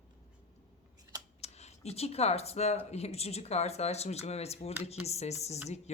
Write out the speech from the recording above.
İki kartla üçüncü kartı açmayacağım. Evet, buradaki sessizlik.